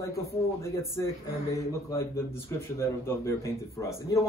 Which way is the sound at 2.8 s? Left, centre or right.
Centre.